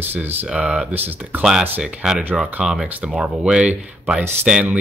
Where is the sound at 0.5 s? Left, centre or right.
Centre.